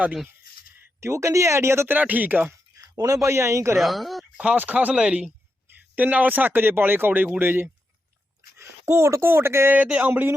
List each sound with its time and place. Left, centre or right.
1.0 s speech: right
1.9 s speech: right
2.7 s a sound: right
3.2 s speech: right
3.8 s speech: centre
4.5 s speech: right
8.5 s speech: right
9.7 s speech: right